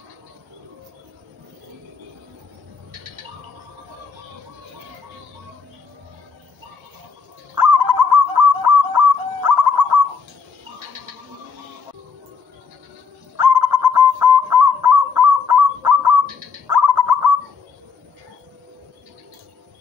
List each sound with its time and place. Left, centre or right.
7.5 s bird: right
13.4 s bird: right
13.9 s goose: right